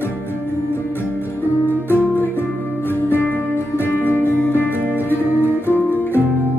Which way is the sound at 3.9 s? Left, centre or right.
Left.